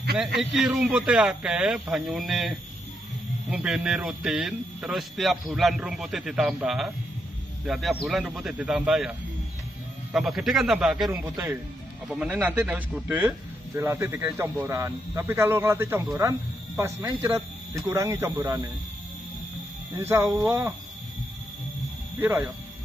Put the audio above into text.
Nek iki rumpute akeh, banyune ngombene rutin, terus tiap bulan rumputnya ditambah. Ya tiap bulan rumputnya ditambah ya. Tambah gede kan tambah akeh rumputnya. Apa meneh nanti nek wis gede dilatih dikai comboran. Tapi kalau ngelatih comboran pas mencret dikurangi comborane. Insya Allah piro ya?